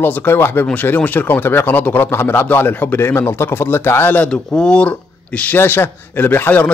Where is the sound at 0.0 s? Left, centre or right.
Left.